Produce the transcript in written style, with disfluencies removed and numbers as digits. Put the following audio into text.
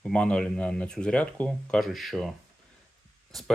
В мануалі на цю зарядку кажуть, що з